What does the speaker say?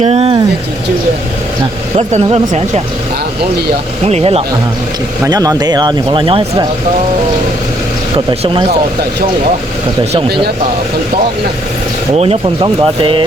Lawv tau nug koj muab xeem dab tsi? Hmoob Lis thiab los? Mas nyob no ntev los nyuam qhuav los nyob thiab xwb? Kaum tawm xyoo no. Kaum tawm xyoo. Ua nyob Phooj Toob ko ces.